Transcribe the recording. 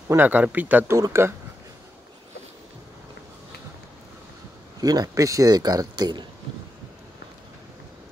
Una carpita turca y una especie de cartel.